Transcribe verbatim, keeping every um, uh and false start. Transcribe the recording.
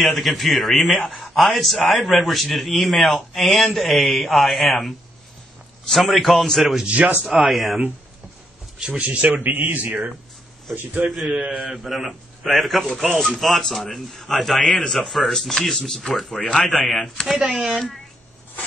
The computer. Email. I had, I had read where she did an email and a I M. Somebody called and said it was just I M, which she said would be easier. But she typed it, uh, but I don't know. But I have a couple of calls and thoughts on it. And, uh, Diane is up first, and she has some support for you. Hi, Diane. Hey, Diane.